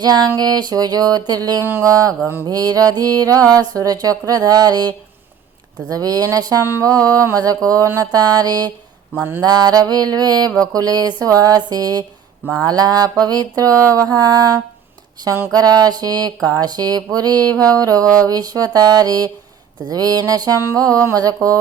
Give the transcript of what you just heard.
जांगे शिवज्योतिर्लिंग गंभीर धीर सुरचक्रधारी, तुझवीन शंभो मज कोण तारी. मंदार बिल्वे बकुले सुवासी, माला पवित्र वहा शंकराशी. काशीपुरी भैरव विश्वतारी, तुझवीन शंभो मज.